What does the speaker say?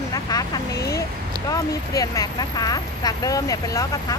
นะคะคันนี้ก็มีเปลี่ยนแม็กนะคะ จากเดิมเนี่ยเป็นล้อกระทะ